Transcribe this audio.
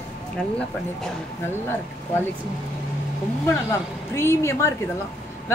நல்லா பண்ணியிருக்காங்க, நல்லா இருக்கு குவாலிட்டி, ரொம்ப நல்லா இருக்கும், ப்ரீமியமாக இருக்குது இதெல்லாம்.